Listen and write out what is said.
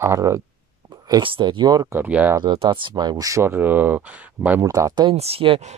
exterior, căruia arătați mai ușor mai multă atenție.